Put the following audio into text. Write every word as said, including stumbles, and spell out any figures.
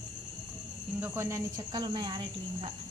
ఇంకా కొన్ని అన్ని చెక్కలు ఉన్నాయి ఆరేటివి ఇంకా.